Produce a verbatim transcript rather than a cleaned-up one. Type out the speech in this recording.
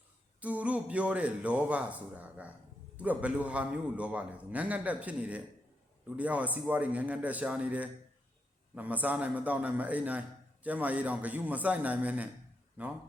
သူတို့ပြောတဲ့လောဘဆိုတာကသူတို့ကဘယ်လိုဟာမျိုးကိုလောဘလဲဆိုငမ်းငမ်းတက်ဖြစ်နေတဲ့လူတယောက်ကစီးပွားတွေငမ်းငမ်းတက်ရှာနေတယ်မစားနိုင်မသောက်နိုင်မအိပ်နိုင်ကျန်းမာရေးတောင်ဂရုမစိုက်နိုင်မဲနဲ့နော်။